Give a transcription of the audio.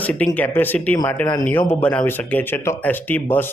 Sitting capacity માટેના નિયમો બનાવી શકે છે, તો એસટી બસ.